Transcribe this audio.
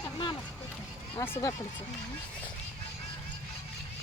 असं बापडचं.